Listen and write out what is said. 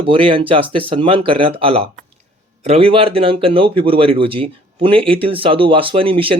भोरे यांच्या हस्ते सन्मान करण्यात आला. रविवार दिनांक 9 फेब्रुवारी रोजी पुणे येथील साधू वासवानी मिशन.